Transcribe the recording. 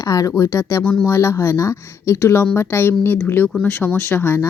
আর ওইটা তেমন ময়লা হয় না, একটু লম্বা টাইম নিয়ে ধুলেও কোনো সমস্যা হয় না।